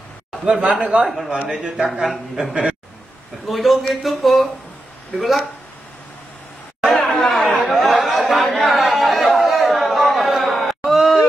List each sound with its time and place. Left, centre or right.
0.5 s speech: right
1.9 s speech: centre
6.9 s chatter: centre
10.3 s a sound: centre